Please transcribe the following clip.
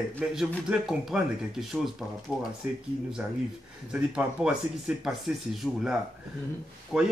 Mais je voudrais comprendre quelque chose par rapport à ce qui nous arrive, c'est-à-dire par rapport à ce qui s'est passé ces jours-là. Croyez.